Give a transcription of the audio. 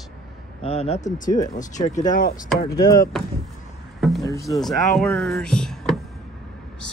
Nothing to it. Let's check it out. Start it up. There's those hours.